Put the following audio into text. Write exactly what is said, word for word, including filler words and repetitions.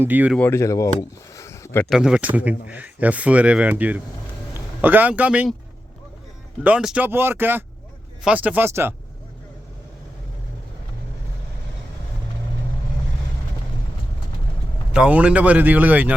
D ഒരുപാട് ചിലവാകും. പെട്ടെന്ന് പെട്ടെന്ന് എഫ് വരെ വേണ്ടി വരും. Okay, I am coming, don't stop work. Fast fast. ടൗണിന്റെ പരിധികൾ കഴിഞ്ഞാൽ.